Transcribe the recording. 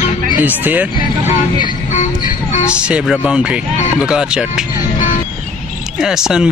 Is there. Sabra boundary. Waqar Jatt. Ahsan.